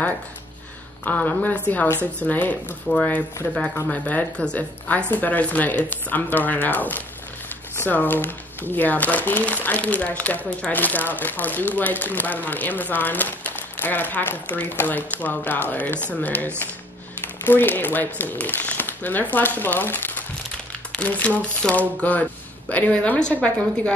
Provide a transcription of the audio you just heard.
I'm gonna see how I sleep tonight before I put it back on my bed, because if I sleep better tonight, I'm throwing it out. So yeah, but these, I think you guys should definitely try these out. They're called Dude Wipes. You can buy them on Amazon. I got a pack of 3 for like $12, and there's 48 wipes in each. And they're flushable, and they smell so good. But anyways, I'm gonna check back in with you guys.